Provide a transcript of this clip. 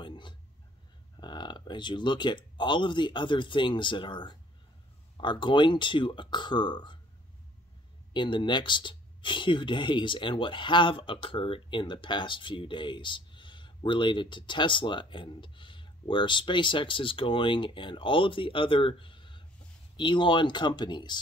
And as you look at all of the other things that are going to occur in the next few days and what have occurred in the past few days related to Tesla and where SpaceX is going and all of the other Elon companies.